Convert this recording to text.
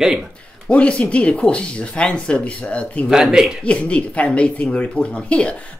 Game. Well, yes, indeed. Of course, this is a fan service thing. Fan-made. Yes, indeed, a fan-made thing we're reporting on here.